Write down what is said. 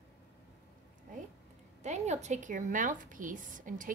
Okay. Then you'll take your mouthpiece and take